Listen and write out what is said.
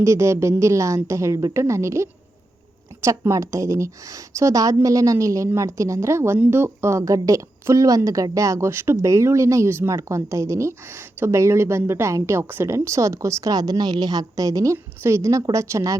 ಬೆಂದಿದೆ ಬೆಂದಿಲ್ಲ ಅಂತ ಹೇಳಿಬಿಟ್ಟು ನಾನಿಲ್ಲಿ ಚೆಕ್ ಮಾಡ್ತಾಯಿದ್ದೀನಿ. ಸೊ ಅದಾದಮೇಲೆ ನಾನು ಇಲ್ಲಿ ಏನು ಮಾಡ್ತೀನಿ ಅಂದರೆ ಒಂದು ಗಡ್ಡೆ ಫುಲ್ ಒಂದು ಗಡ್ಡೆ ಆಗೋಷ್ಟು ಬೆಳ್ಳುಳ್ಳಿನ ಯೂಸ್ ಮಾಡ್ಕೊತಾ ಇದ್ದೀನಿ. ಸೊ ಬೆಳ್ಳುಳ್ಳಿ ಬಂದುಬಿಟ್ಟು ಆ್ಯಂಟಿ ಆಕ್ಸಿಡೆಂಟ್, ಸೊ ಅದಕ್ಕೋಸ್ಕರ ಅದನ್ನು ಇಲ್ಲಿ ಹಾಕ್ತಾಯಿದ್ದೀನಿ. ಸೊ ಇದನ್ನು ಕೂಡ ಚೆನ್ನಾಗಿ.